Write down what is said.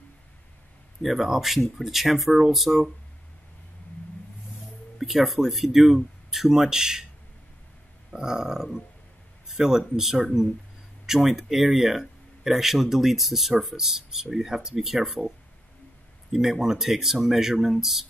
You have an option to put a chamfer also. Be careful if you do too much fillet in certain joint area, it actually deletes the surface. So you have to be careful. You may want to take some measurements.